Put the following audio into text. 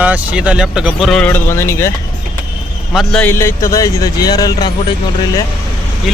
ಸೀದಾ left Gabbar road ಹಿಡಿದು ಬಂದೇನೀಗ. ಮೊದ್ಲು ಇಲ್ಲೇ ಐತದ ಇದು GRL transport ಐತಿ ನೋಡ್ರಿ ಇಲ್ಲಿ.